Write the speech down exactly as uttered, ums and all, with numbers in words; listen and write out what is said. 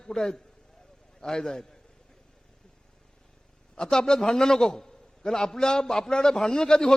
कुठे आहेत? आहेत आहेत. आता आपल्यात भांडणं नको, कारण आपल्या आपल्याकडे भांडणं कधी होत.